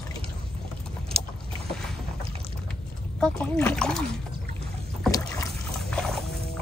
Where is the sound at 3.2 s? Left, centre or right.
Centre.